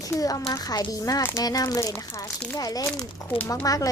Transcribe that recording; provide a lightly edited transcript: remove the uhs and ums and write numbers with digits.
คือเอามาขายดีมากแนะนำเลยนะคะ ชิ้นใหญ่เล่นคุ้มมากๆเลย